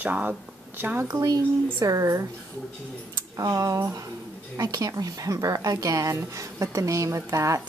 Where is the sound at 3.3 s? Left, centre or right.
Right.